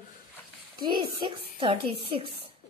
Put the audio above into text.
3 6 36.